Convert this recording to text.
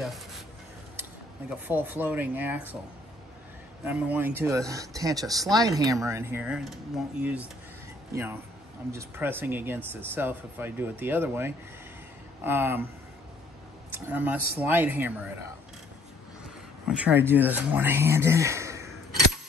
Like a full floating axle. I'm going to attach a slide hammer in here. It won't use, you know, I'm just pressing against itself if I do it the other way. I'm gonna slide hammer it out. I'm gonna try to do this one-handed.